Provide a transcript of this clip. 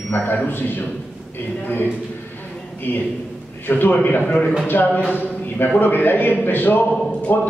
Macaluz y yo. Y yo estuve en Miraflores con Chávez y me acuerdo que de ahí empezó